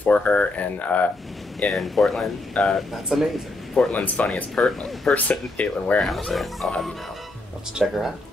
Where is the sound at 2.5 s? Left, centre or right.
Left.